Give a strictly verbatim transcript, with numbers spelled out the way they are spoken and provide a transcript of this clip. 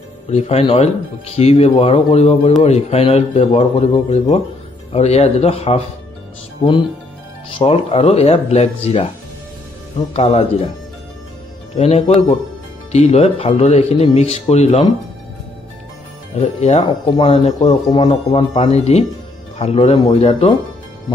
Refine oil, ঘি ব্যৱহাৰো কৰিব পাৰিব, ৰিফাইন অইল ব্যৱহাৰ কৰিব পাৰিব। আৰু এয়া দিলোঁ half spoon salt আৰু এয়া ব্লেক জিৰা আৰু কালা জিৰা। তো এনেকৈ দি লৈ ভালদৰে এইখিনি মিক্স কৰি ল'ম। আৰু এয়া অকণমান এনেকৈ অকণমান অকণমান পানী দি ভালদৰে ময়দাটো।